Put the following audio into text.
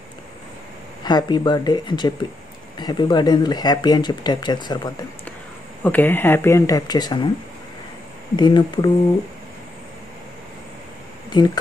Happy birthday అని చెప్పి, happy birthday ఎందుకు హ్యాపీ అని చెప్పి టైప్ చేస్తే సరిపోద్ది. ఓకే, హ్యాపీ అని టైప్ చేశాను. దీన్ని ఇప్పుడు దీని